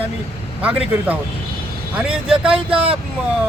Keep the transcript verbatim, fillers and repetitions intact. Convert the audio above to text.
आम्ही मागणी करीत आहोत. आणि जे काही त्या म,